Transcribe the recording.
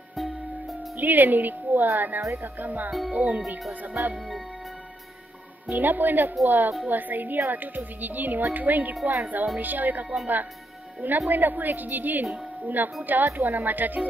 Lile nilikuwa naweka kama ombi kwa sababu ninapoenda kuwasaidia watoto vijijini, watu wengi kwanza wameshaweka kwamba unapoenda kule kijijini unakuta watu wana matatizo.